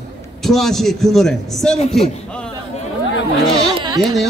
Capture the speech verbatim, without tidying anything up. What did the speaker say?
좋아하실 그 노래 세븐틴. 아니에요? 얘네요.